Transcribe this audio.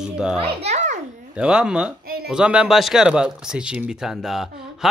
Da. Hayır, devam mı? Devam mı? O zaman ben başka araba seçeyim bir tane daha.